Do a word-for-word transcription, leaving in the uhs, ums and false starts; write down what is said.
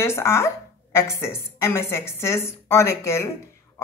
Are Access, M S Access, Oracle.